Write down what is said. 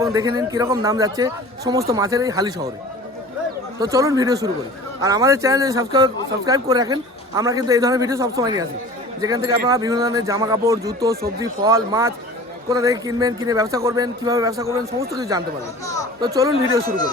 এবং দেখে নিন কীরকম দাম যাচ্ছে সমস্ত মাছের এই হালি শহরে। তো চলুন ভিডিও শুরু করি। আর আমাদের চ্যানেল সাবস্ক্রাইব করে রাখেন, আমরা কিন্তু এই ধরনের ভিডিও সবসময় নিয়ে আসি, যেখান থেকে আপনারা বিভিন্ন ধরনের জামা কাপড়, জুতো, সবজি, ফল, মাছ কোথা থেকে কিনবেন, কিনে ব্যবসা করবেন, কীভাবে ব্যবসা করবেন, সমস্ত কিছু জানতে পারবেন। তো চলুন ভিডিও শুরু করি।